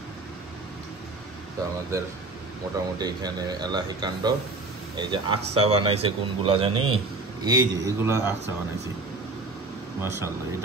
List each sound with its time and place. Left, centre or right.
1.9 s speech: centre
10.0 s speech: centre